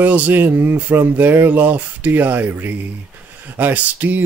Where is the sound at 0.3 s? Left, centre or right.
Right.